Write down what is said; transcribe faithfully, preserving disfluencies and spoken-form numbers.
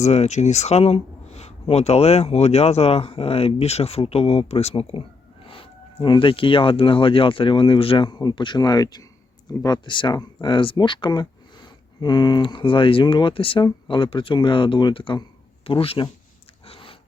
З Чингісханом, от, але у гладіатора е, більше фруктового присмаку. Деякі ягоди на гладіаторі, вони вже вон, починають братися е, зморшками, м, заізюмлюватися, але при цьому ягода доволі така пружня.